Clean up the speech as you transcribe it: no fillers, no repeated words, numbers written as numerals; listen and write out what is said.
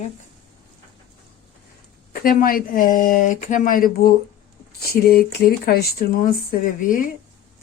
Krema ile bu çilekleri karıştırmamın sebebi.